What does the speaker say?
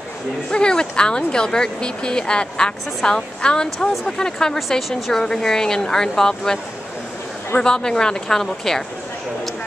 We're here with Alan Gilbert, VP at AccessHealth. Alan, tell us what kind of conversations you're overhearing and are involved with revolving around accountable care.